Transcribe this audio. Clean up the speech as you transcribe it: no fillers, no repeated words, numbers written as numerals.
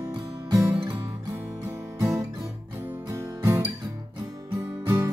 (no speech)